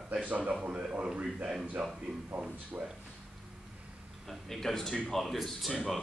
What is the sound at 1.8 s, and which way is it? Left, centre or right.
Speech, centre.